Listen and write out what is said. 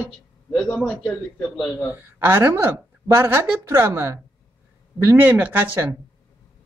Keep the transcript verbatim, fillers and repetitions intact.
Ne zaman келликсе былайгъа? Арымы? Баргъа деп турамы? Билмейме къачан.